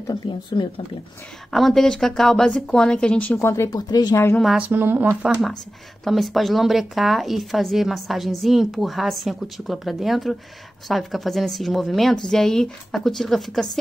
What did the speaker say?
Tampinha, sumiu a tampinha. A manteiga de cacau basicona, que a gente encontra aí por R$ 3 no máximo numa farmácia. Também você pode lambrecar e fazer massagenzinha, empurrar assim a cutícula pra dentro, sabe? Ficar fazendo esses movimentos, e aí a cutícula fica